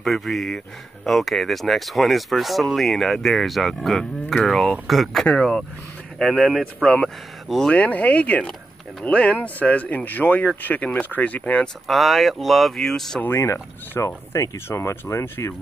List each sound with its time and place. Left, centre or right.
0.0 s speech: centre
5.2 s speech: centre
7.7 s speech: centre
11.9 s speech: centre
13.4 s speech: left